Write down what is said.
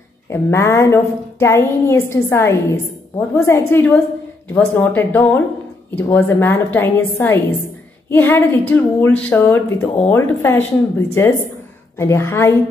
A man of tiniest size. What was actually it was? It was not a doll. It was a man of tiniest size. He had a little wool shirt with old-fashioned breeches and a high